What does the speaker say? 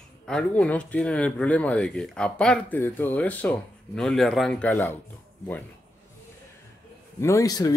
Algunos tienen el problema de que, aparte de todo eso, no le arranca el auto. Bueno, no hice el